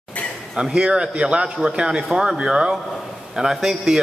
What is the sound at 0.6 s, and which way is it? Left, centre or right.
A man's voice, centre.